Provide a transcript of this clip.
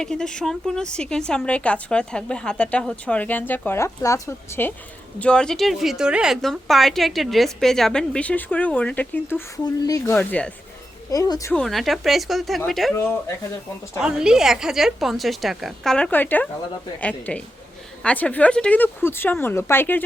কিন্তু সম্পূর্ণ সিকোয়েন্স আমরা কাজ করা থাকবে। হাতাটা হচ্ছে অর্গ্যানজা করা, প্লাস হচ্ছে জর্জেটের ভিতরে একদম পার্টি একটা ড্রেস পেয়ে যাবেন। বিশেষ করে ওড়নাটা কিন্তু ফুললি গর্জিয়াস। এই হচ্ছে ওড়নাটা। প্রাইস কত থাকবে এটা? 1050 টাকা। অনলি 1050 টাকা। কালার কয়টা? কালার আপু একটাই। আচ্ছা ভিউয়ার্স, এটা কিন্তু খুচরা মূল্য, পাইকারি।